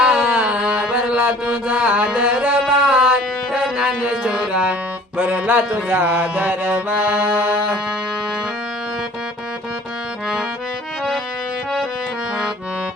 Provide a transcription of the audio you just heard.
भरला तुझा दरबार ज्ञानेश्वरा, भरला तुझा दरबार.